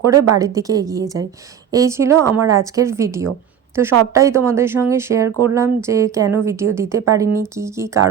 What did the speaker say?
করে বাড়ির দিকে এগিয়ে যাই। এই ছিল আমার আজকের ভিডিও। তো সবটাই তোমাদের সঙ্গে শেয়ার করলাম যে কেন ভিডিও দিতে পারিনি, কি কি কারণ।